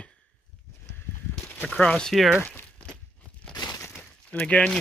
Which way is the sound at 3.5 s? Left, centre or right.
Left.